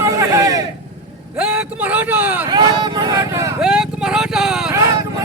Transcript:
एक मराठा, एक मराठा.